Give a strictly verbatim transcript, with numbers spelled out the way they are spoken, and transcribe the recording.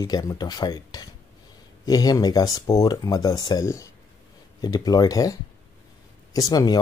Gametophyte. ये है megaspore mother cell, ये डिप्लॉयड है। इसमें।